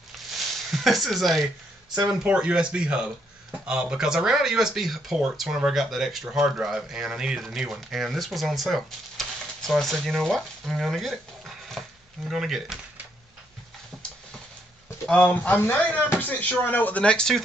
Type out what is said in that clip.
This is a 7-port USB hub because I ran out of USB ports whenever I got that extra hard drive and I needed a new one, and this was on sale. So I said, you know what? I'm going to get it. I'm going to get it. I'm 99% sure I know what the next two